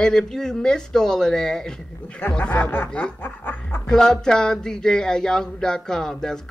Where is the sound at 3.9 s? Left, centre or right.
Centre.